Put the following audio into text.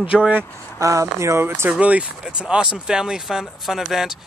Enjoy. You know, it's an awesome family fun event.